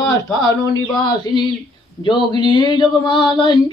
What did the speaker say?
স্থান নিবাসিনী যোগিনী যোগমালঞ্চ।